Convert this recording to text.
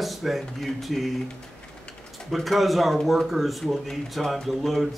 Than UT because our workers will need time to load